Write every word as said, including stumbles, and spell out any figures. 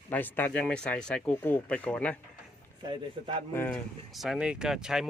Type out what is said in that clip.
ไดสตาร์ทยังไม่ใส่ใส่โกโก้ไปก่อนนะ ใส่แต่สตาร์ทมือ เออสายนี้ก็ใช้